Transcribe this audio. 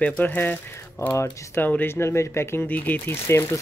Paper है और जिस तरह ओरिजिनल में पैकिंग दी गई थी सेम टू।